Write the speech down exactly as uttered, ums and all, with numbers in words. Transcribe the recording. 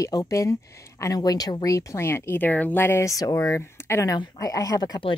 Open, and I'm going to replant either lettuce or I don't know. I, I have a couple of